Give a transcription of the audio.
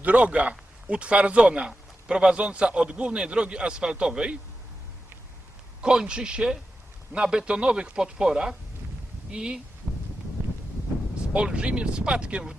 Droga utwardzona, prowadząca od głównej drogi asfaltowej, kończy się na betonowych podporach i z olbrzymim spadkiem w